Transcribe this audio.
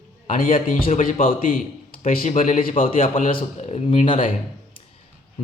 आणि या 300 रुपयाची पावती, पैसे भरलेल्याची पावती आपल्याला मिळणार आहे.